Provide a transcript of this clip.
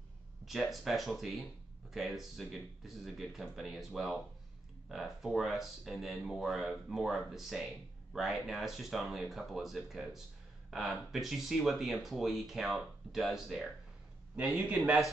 Jet Specialty. Okay, this is a good company as well for us, and then more of the same, right? Now that's just only a couple of zip codes, but you see what the employee count does there. Now you can mess